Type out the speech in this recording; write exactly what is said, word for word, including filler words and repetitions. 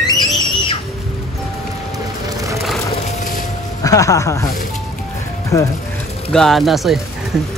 Ganas eh.